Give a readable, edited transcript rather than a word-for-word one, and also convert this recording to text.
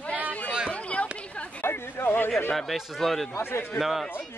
All right, base is loaded. No outs.